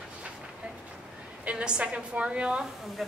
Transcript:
Okay. In the second formula, I'm going